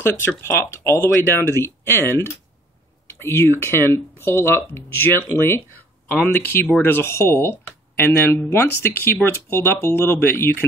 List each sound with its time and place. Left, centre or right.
0.0 s speech: left